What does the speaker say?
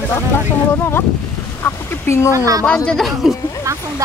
Langsung ngono lah. Aku ki bingung loh. Lanjut. Langsung.